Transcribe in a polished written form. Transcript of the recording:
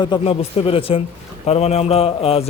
হয়তো আপনারা বুঝতে পেরেছেন, তার মানে আমরা।